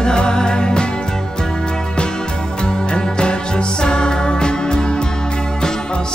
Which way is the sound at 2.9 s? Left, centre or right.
Left.